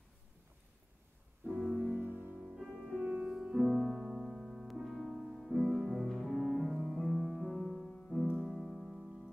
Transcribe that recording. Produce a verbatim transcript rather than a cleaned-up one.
(no speech)